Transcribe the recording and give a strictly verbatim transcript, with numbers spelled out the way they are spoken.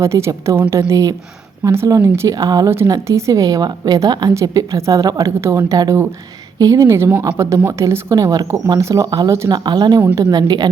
చెప్తూ ఉంటుంది. మనసులో నుంచి ఆ ఆలోచన తీసివేయవా వేద అని చెప్పి ప్రసాదరావు అడుగుతూ ఉంటాడు. ఏది నిజమో అబద్ధమో తెలుసుకునే వరకు మనసులో ఆలోచన అలానే ఉంటుందండి అని.